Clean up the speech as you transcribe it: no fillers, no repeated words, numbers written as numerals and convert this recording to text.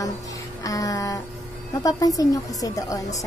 Mapapansin nyo kasi doon sa